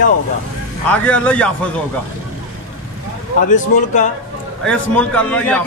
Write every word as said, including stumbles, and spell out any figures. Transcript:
होगा? आगे अल्लाह ही हाफिज होगा। अब इस मुल्क का इस मुल्क का अल्लाह ही।